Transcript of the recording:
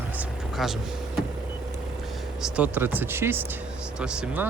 Зараз покажемо. 136, 117.